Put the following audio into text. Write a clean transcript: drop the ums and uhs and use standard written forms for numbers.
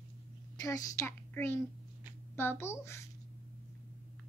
Touch that green bubbles.